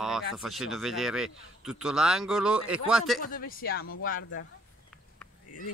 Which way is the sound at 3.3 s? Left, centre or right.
Left.